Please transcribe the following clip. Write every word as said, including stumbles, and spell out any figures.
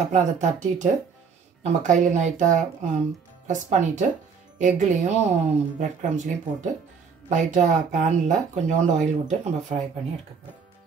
அப்புறம் அதை தட்டிட்டு நம்ம கையில் லைட்டாக ப்ரெஸ் பண்ணிவிட்டு எக்லேயும் ப்ரெட் க்ரம்ஸ்லேயும் போட்டு லைட்டாக பேனில் கொஞ்சோண்டு ஆயில் விட்டு நம்ம ஃப்ரை பண்ணி எடுக்க போகிறோம்.